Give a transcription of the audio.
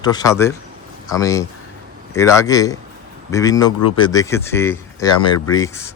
স্বাদের। আমি এর আগে বিভিন্ন গ্রুপে দেখেছি এই আমের ব্রিক্স।